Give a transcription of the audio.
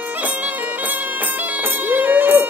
(no speech)